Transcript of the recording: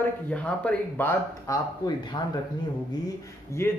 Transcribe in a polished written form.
यहाँ पर एक बात आपको ध्यान रखनी होगी, ये।